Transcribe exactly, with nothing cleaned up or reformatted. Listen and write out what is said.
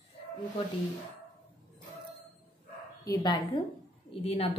ఇంకోటి ఈ బ్యాగ్, ఇది నా.